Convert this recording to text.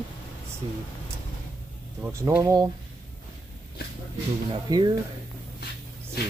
Let's see, it looks normal. Moving up here, see.